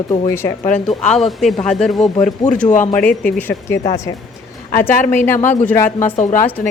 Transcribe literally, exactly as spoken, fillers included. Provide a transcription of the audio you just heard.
હોય છે, પરંતુ આ વખતે ભાદરવો ભરપૂર જોવા મળે તેવી શક્યતા છે. આ ચાર મહિનામાં ગુજરાતમાં સૌરાષ્ટ્ર અને